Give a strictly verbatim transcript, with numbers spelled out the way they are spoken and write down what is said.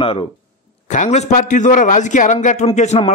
Congress party ద్వారా రాజకీయ అరంగేట్రం చేసిన.